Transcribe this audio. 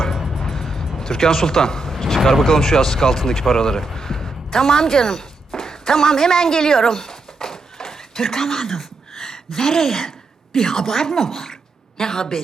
Türkan Sultan, çıkar bakalım şu yastık altındaki paraları. Tamam canım. Tamam, hemen geliyorum. Türkan Hanım, nereye? Bir haber mi var? Ne haberi?